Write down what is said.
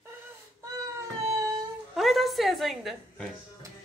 Ai, tá aceso ainda. É.